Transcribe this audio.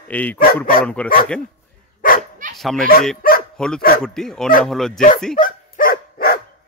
এই কুকুর পালন করে থাকেন। সামনের যে হলুদ কুকুরটি, ওর নাম হলো জেসি।